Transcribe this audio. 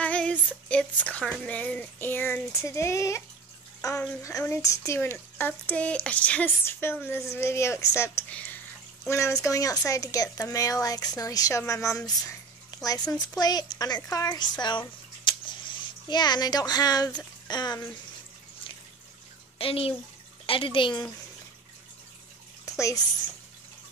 Guys, it's Carmen, and today I wanted to do an update. I just filmed this video, except when I was going outside to get the mail, I accidentally showed my mom's license plate on her car, so yeah, and I don't have any editing place.